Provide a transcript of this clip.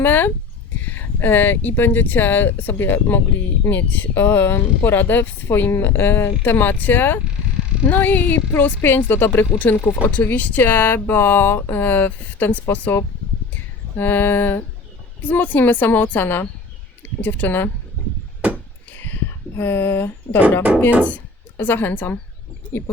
I będziecie sobie mogli mieć poradę w swoim temacie. No i plus 5 do dobrych uczynków oczywiście, bo w ten sposób wzmocnimy samoocenę dziewczyny. Dobra, więc zachęcam. I